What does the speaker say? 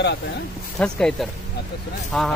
आता है। खस का इतर। आता सुना है? हाँ।